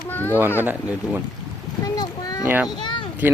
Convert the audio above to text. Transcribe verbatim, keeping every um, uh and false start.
เดี๋ยวก่อนก็ได้เดี๋ยวดูก่อน มันออกมา นี่ครับ ที่